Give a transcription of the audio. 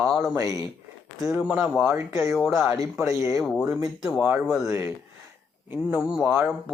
ஆளுமை. திருமண வாழ்க்கையோட அடிப்படையே ஒருமித்து வாழ்வது. இன்னும்.